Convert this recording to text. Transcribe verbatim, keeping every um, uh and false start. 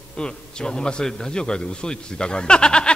うん。ちょ、ほんまそれラジオからで嘘ついたらあかんで。